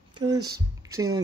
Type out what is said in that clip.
This ceiling.